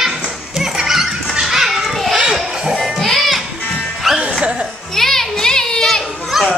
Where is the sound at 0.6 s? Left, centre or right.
Centre.